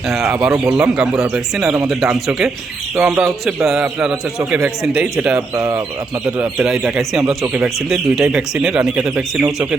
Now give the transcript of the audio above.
আবারও বললাম গামবোরোর ভ্যাকসিন আর আমাদের ডান চোখে। তো আমরা হচ্ছে আপনার হচ্ছে চোখে ভ্যাকসিন দেই, যেটা আপনাদের প্রায় দেখাইছি। আমরা চোখে ভ্যাকসিন দিই, দুইটাই ভ্যাকসিনে, রানীক্ষেতের ভ্যাকসিনেও চোখে।